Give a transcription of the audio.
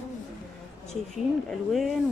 شايفين الألوان.